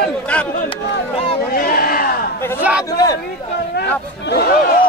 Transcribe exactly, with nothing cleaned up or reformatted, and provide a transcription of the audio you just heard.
Siap.